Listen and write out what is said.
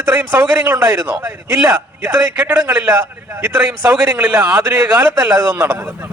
ഇത്രയും സൗകര്യങ്ങൾ ഉണ്ടായിരുന്നോ? ഇല്ല. ഇത്രയും കെട്ടിടങ്ങളില്ല, ഇത്രയും സൗകര്യങ്ങളില്ല. ആധുനിക കാലത്തല്ല ഇതൊന്നും നടന്നത്.